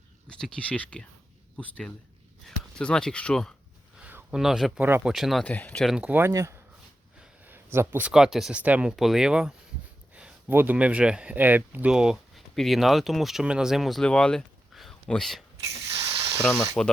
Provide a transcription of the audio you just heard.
Ось такі шишки пустили. Це значить, що у нас вже пора починати черенкування, запускати систему полива. Воду ми вже під'єднали, тому що ми на зиму зливали. Ось в кранах вода.